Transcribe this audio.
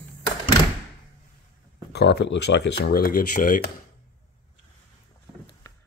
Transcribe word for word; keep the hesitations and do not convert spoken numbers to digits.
Carpet looks like it's in really good shape.